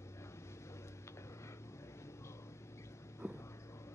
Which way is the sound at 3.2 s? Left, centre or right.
Left.